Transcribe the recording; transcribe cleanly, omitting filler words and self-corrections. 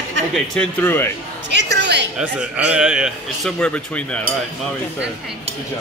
Okay, 10 through 8. 10 through 8. That's it. Yeah, it's somewhere between that. All right, Mommy's turn. Okay. Good job.